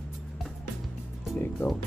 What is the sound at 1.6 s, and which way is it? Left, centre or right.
Speech, left.